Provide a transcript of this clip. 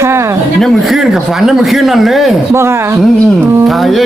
ค่ะ ยามมื้อคืนก็ฝันยามมื้อคืนนั่นเลย บ่ค่ะ ถ่าย